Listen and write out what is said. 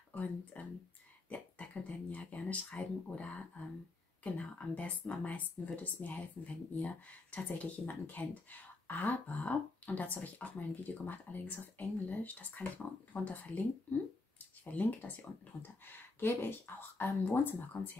Und ja, da könnt ihr mir ja gerne schreiben oder genau, am besten, am meisten würde es mir helfen, wenn ihr tatsächlich jemanden kennt. Aber, und dazu habe ich auch mal ein Video gemacht, allerdings auf Englisch, das kann ich mal unten drunter verlinken. Ich verlinke das hier unten drunter. Gebe ich auch Wohnzimmerkonzerte.